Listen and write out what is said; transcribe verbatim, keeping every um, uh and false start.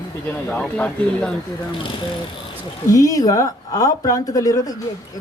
ಜನ ಯಾವ ದಾಖಲಾತಿ ಇಲ್ಲ ಅಂತೀರಾ ಮತ್ತೆ? ಈಗ ಆ ಪ್ರಾಂತದಲ್ಲಿರೋದು.